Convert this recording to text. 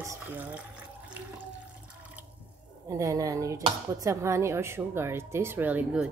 And then you just put some honey or sugar. It tastes really good.